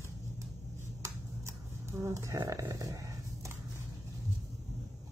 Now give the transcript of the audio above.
Okay.